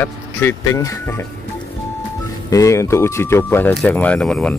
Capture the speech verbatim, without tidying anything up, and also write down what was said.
Keriting. Ini untuk uji coba saja kemarin teman-teman.